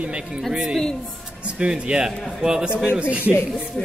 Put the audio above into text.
Making really spoons. Spoons, yeah. Well, the spoon was.